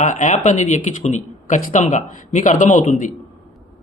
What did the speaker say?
ఆ యాప్ అనేది ఎక్కించుకుని ఖచ్చితంగా మీకు అర్థమవుతుంది.